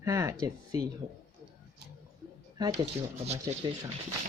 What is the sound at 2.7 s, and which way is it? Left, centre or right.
Speech, right.